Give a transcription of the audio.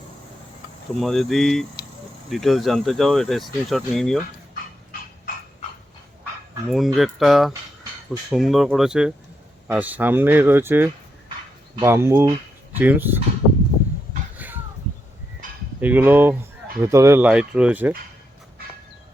তোমরা যদি ডিটেলস জানতে চাও, এটা স্ক্রিনশট নিয়ে নিও। মুন গেটটা খুব সুন্দর করেছে। আর সামনে রয়েছে বাম্বু চিমস, এগুলো ভেতরে লাইট রয়েছে।